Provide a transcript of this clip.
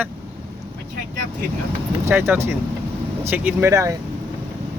ไม่ใช่เจ้าถิ่นนะ ไม่ใช่เจ้าถิ่น เช็คอินไม่ได้